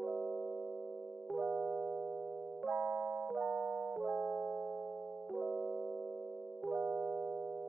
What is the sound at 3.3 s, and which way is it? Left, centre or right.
Music, right.